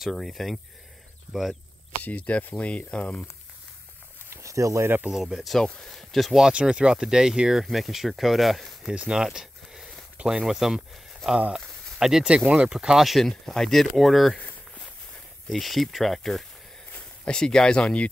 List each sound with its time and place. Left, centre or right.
0.1 s speech: centre
2.0 s speech: left
4.4 s speech: right
5.1 s speech: centre
6.4 s speech: centre
8.9 s speech: centre
11.2 s speech: centre
12.0 s speech: centre
13.3 s speech: centre
15.5 s speech: centre
17.3 s speech: centre